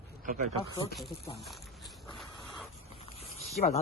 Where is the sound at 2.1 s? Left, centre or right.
Centre.